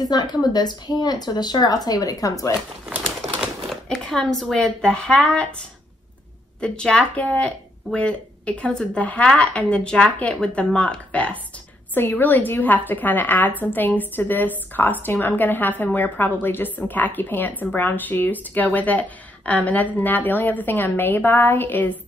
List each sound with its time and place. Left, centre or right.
0.0 s speech: left
3.3 s speech: centre
6.6 s speech: centre